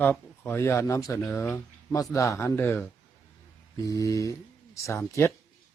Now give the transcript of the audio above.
ครับ ขออนุญาตนำเสนอ Mazda Hunter ปี 37